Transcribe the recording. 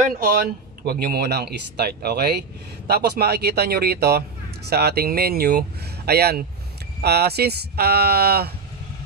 Turn on, huwag nyo munang i-start, okay? Tapos makikita nyo rito sa ating menu, ayan, since